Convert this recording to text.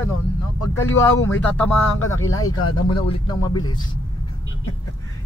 Ganon, no? Pag kaliwa mo, may tatamaan ka na, kailangan ikanan mo na ulit ng mabilis.